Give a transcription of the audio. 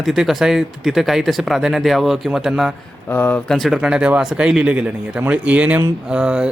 तिथे कसं आहे, तिथे काही तसे प्राधान्य द्यावं किंवा त्यांना कन्सिडर करण्यात यावं असं काही लिहिलं गेलं नाही आहे. त्यामुळे ANM.